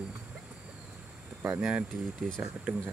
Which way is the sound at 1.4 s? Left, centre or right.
Right.